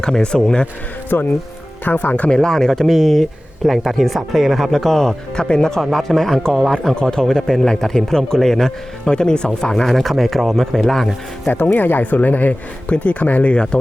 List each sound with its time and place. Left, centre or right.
0.0 s speech: centre
1.1 s speech: left
2.3 s speech: centre
11.4 s speech: left